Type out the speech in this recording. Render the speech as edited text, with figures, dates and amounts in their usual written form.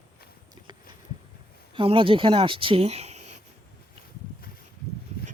আমরা যেখানে আসছি।